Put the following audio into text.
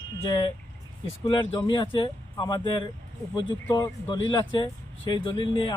যে স্কুলের জমি আছে, আমাদের উপযুক্ত দলিল আছে, সেই দলিল নিয়ে।